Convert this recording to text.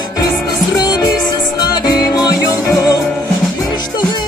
Христос родився, славімо Його. Ми ж того.